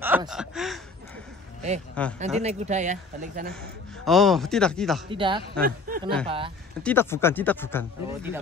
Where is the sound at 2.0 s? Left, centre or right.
Centre.